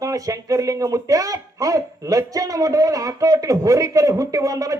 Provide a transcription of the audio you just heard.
ಶಂಕರಲಿಂಗ ಮುತ್ಯ. ಹೌದ್. ಲಚ್ಚಣ್ಣ ಮಠದೊಳಗ ಆಕಳ ಹೊಟ್ಟೆಲಿ ಹೋರಿಕರೆ ಹುಟ್ಟಿ ಬಂದನ.